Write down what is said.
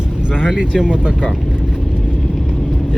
Взагалі тема така.